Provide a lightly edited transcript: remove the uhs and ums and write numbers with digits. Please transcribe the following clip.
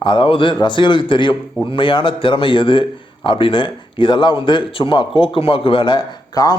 அதாவது ரசிகர்களுக்கு தெரியும் உண்மையான திறமை எது அப்படின்னு. இதெல்லாம் வந்து சும்மா கோக்குமாக்கு வேலை.